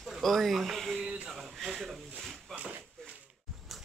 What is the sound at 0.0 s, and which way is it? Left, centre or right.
Speech, centre.